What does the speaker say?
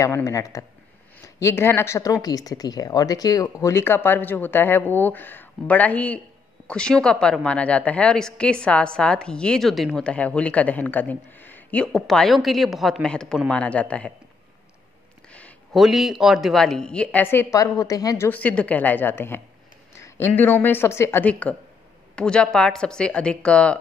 Minute तक। ये ग्रह नक्षत्रों की स्थिति है। और देखिए, होली का पर्व जो होता है वो बड़ा ही खुशियों का पर्व माना जाता है और इसके साथ साथ ये जो दिन होता है होलिका दहन का दिन, ये उपायों के लिए बहुत महत्वपूर्ण माना जाता है। होली और दिवाली ये ऐसे पर्व होते हैं जो सिद्ध कहलाए जाते हैं। इन दिनों में सबसे अधिक पूजा पाठ, सबसे अधिक